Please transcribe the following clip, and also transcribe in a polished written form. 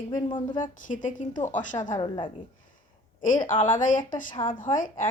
দেখবেন বন্ধুরা, খেতে কিন্তু অসাধারণ লাগে, এর আলাদাই একটা স্বাদ হয়।